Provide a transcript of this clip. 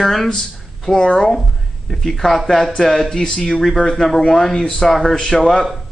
Lanterns, plural. If you caught that DCU Rebirth number 1, you saw her show up.